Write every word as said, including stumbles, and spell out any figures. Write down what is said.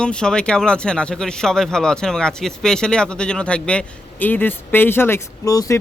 সবাই কেমন আছেন? আশা করি সবাই ভালো আছেন। এবং আজকে স্পেশালি আপনাদের জন্য থাকবে ঈদ স্পেশাল এক্সক্লুসিভ।